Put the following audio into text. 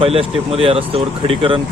पहिल्या स्टेपमध्ये या रस्त्यावर खडीकरण.